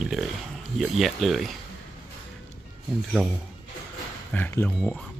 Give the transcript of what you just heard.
เลย เยอะแยะเลย เรา